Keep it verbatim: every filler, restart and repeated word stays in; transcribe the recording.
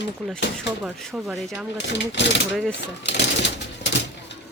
মুকুল আসছে সবার সবার। এই যে আম গাছে মুকুলে ভরে গেছে।